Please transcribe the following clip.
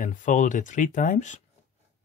And folded it 3 times.